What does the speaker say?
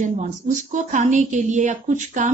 Wants. उसको खाने के लिए या कुछ काम।